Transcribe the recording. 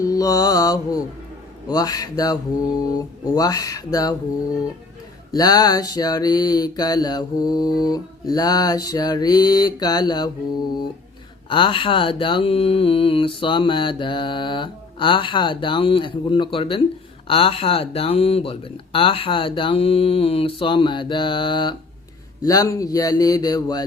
আল্লাহু ওয়াহদাহু ওয়াহদাহু লা শারীকা লাহু লা শারীকা লাহু আহাদাং সামাদা। আহাদাং এখন গুণ করবেন, আহাদাং বলবেন, আহাদাং সামাদা। লাম ইয়ালিদ।